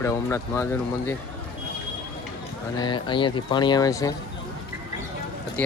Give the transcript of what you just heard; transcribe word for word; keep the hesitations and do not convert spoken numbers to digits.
આપણે ઓમનાથ મહાદેવનું મંદિર અને અહીંયાથી પાણી આવે છે. અત્યારે.